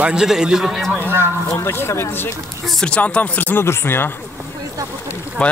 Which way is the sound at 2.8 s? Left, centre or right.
Centre.